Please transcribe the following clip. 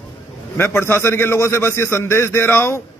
मैं प्रशासन के लोगों से बस ये संदेश दे रहा हूं।